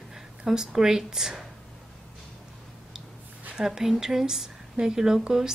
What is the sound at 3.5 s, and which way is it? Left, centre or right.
A woman's voice, centre.